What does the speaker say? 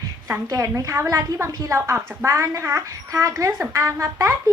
สังเกตไหมคะเวลาที่บางทีเราออกจากบ้านนะคะทาเครื่องสำอางมาแป๊บ